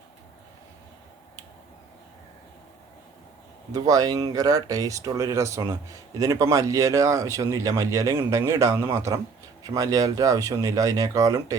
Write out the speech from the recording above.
ഇത് ഭയങ്കര ടേസ്റ്റുള്ളൊരു രസമാണ്. ഇതിനിപ്പോൾ മല്ലിയില ആവശ്യമൊന്നുമില്ല. മല്ലിയില ഉണ്ടെങ്കിൽ ഇടാമെന്ന് മാത്രം. പക്ഷെ മല്ലിയിലയുടെ ആവശ്യമൊന്നുമില്ല. അതിനേക്കാളും.